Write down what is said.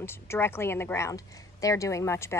Directly in the ground. They're doing much better.